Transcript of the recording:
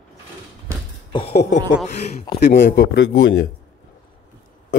О, ты моя попрыгунья.